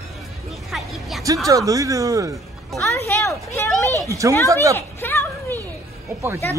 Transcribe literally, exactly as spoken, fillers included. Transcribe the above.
진짜 너희들 아, help, help me, 이 정상과 help me, help me. 오빠가 지금.